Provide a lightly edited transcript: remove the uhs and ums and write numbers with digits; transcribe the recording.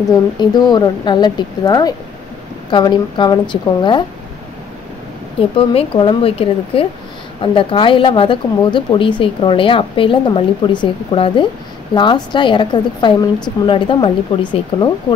இதுவும் ஒரு நல்ல டிப்பு தான், கவனிச்சுக்கோங்க. எப்போவுமே குழம்பு வைக்கிறதுக்கு அந்த காயெல்லாம் வதக்கும் போது பொடி சேர்க்குறோம் இல்லையா, அப்போயெல்லாம் அந்த மல்லிப்பொடி சேர்க்கக்கூடாது. லாஸ்ட்டாக இறக்குறதுக்கு 5 மினிட்ஸுக்கு முன்னாடி தான் மல்லிப்பொடி சேர்க்கணும்.